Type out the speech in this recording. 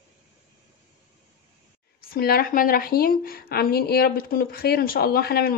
بسم الله الرحمن الرحيم. عاملين إيه؟ يا رب تكونوا بخير. ان شاء الله هنعمل.